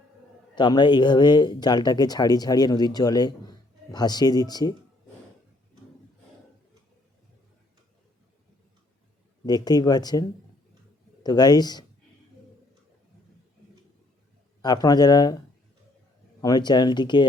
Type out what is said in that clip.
তো আমরা এইভাবে জালটাকে ছাড়িয়ে ছাড়িয়ে নদীর জলে ভাসিয়ে দিচ্ছি, দেখতেই পাচ্ছেন। তো গাইস, আপনারা যারা আমার চ্যানেলটিকে